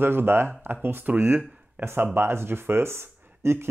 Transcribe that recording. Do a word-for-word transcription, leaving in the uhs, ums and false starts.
Ajudar a construir essa base de fãs e que